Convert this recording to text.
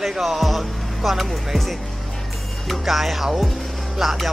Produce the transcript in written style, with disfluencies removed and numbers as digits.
呢個關咗門未先？要戒口，辣又。